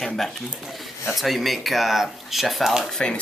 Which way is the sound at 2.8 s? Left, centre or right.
Centre.